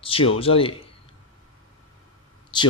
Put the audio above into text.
9这里，9。